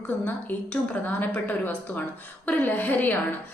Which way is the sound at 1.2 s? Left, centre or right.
Left.